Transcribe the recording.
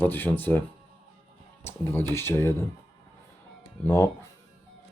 2021. No.